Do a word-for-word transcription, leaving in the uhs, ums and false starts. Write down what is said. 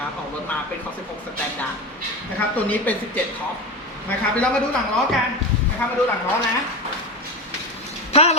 ออกรถมาเป็นขอบ สิบหก standard นะครับ ตัวนี้เป็น สิบเจ็ด top นะครับเดี๋ยวเรามาดูหลังล้อกันนะครับ มาดูหลังล้อนะ ถ้า